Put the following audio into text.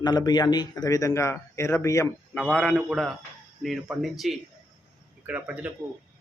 నల్ల బియ్యాన్ని, అదేవిధంగా ఎర్ర బియ్యం నవారాన్ని కూడా నేను పండించి ఇక్కడ ప్రజలకు.